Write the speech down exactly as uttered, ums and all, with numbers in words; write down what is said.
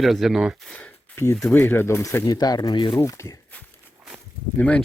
Виразено під виглядом санітарної рубки. Не менше.